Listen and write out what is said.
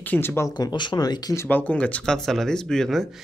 Ikkinchi balkon, oshxonani ikkinchi balkonga chiqarsalaringiz, bu yerni.